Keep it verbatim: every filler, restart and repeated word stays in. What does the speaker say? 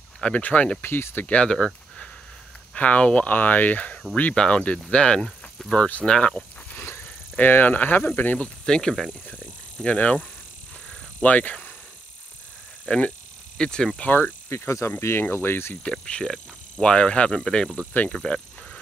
I've been trying to piece together how I rebounded then versus now. And I haven't been able to think of anything, you know? Like, and it's in part because I'm being a lazy dipshit why I haven't been able to think of it.